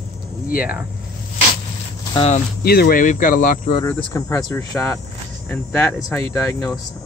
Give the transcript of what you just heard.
Yeah. Either way, we've got a locked rotor. This compressor is shot, and that is how you diagnose